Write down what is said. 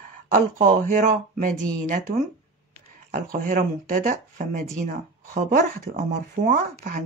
القاهرة مدينة، القاهرة مبتدأ فمدينة خبر، هتبقى مرفوعة.